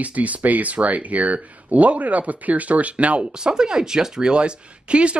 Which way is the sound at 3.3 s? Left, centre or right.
Centre.